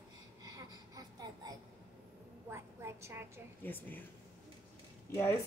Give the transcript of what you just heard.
Have that like white charger? Yes, ma'am. Yeah, it's